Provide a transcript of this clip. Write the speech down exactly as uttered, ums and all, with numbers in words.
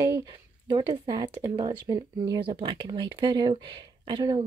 Nor does that embellishment near the black and white photo. I don't know.